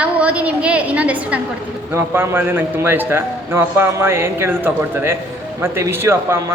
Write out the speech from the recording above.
ನಾವು ಓದಿ ನಿಮಗೆ ಇನ್ನೊಂದು ಹೆಸರು ತಂದು ಕೊಡ್ತೀವಿ. ನಮ್ಮ ಅಪ್ಪ ಅಮ್ಮ ಅಂದರೆ ನಂಗೆ ತುಂಬ ಇಷ್ಟ. ನಮ್ಮ ಅಪ್ಪ ಅಮ್ಮ ಏನು ಕೇಳಿದ್ರು ತಗೊಡ್ತಾರೆ. ಮತ್ತು ವಿಶ್ you ಅಪ್ಪ ಅಮ್ಮ.